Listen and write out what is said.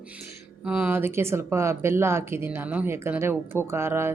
ಅದಕ್ಕೆ ಸ್ವಲ್ಪ ಬೆಲ್ಲ ಹಾಕಿದ್ದೀನಿ ನಾನು, ಯಾಕಂದರೆ ಉಪ್ಪು ಖಾರ.